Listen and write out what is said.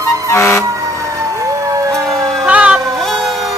Pop!